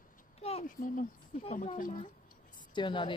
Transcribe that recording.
Dur mama. Dur mama. Istiyorsun.